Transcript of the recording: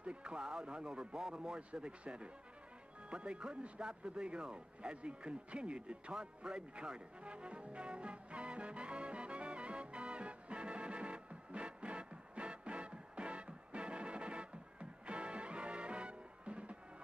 Cloud hung over Baltimore Civic Center. But they couldn't stop the Big O as he continued to taunt Fred Carter.